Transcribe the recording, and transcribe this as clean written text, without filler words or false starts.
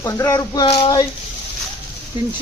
15 रुपये. 300.